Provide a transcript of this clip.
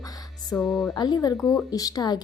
So ಅಲ್ಲಿವರೆಗೂ ಇಷ್ಟ ಆಗಿ.